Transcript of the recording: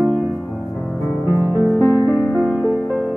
(no speech)